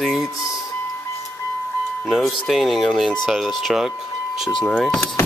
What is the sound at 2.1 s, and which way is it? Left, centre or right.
Speech, centre.